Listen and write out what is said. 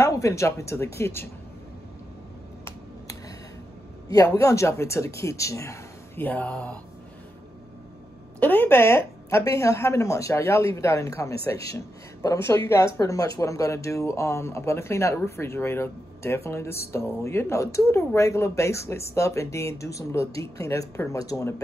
Now we're gonna jump into the kitchen. Yeah, we're gonna jump into the kitchen. Yeah. It ain't bad. I've been here how many months, y'all? Y'all leave it down in the comment section. But I'm gonna show you guys pretty much what I'm gonna do. I'm gonna clean out the refrigerator, definitely the stove, you know, do the regular basic stuff, and then do some little deep clean. That's pretty much doing the